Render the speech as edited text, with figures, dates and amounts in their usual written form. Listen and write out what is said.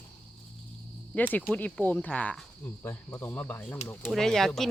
เดี๋ยวสิขุดอีโปมถ่า ไปบ่ต้องมาบ่ายน้ำดอก ผู้ใดอยากกิน